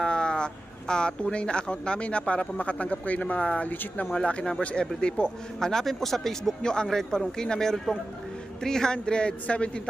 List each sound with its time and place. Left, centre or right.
0.0 s speech: centre
5.5 s speech: centre